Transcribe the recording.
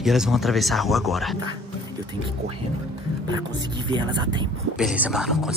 E elas vão atravessar a rua agora. Tá, eu tenho que ir correndo pra conseguir ver elas a tempo. Beleza, mano,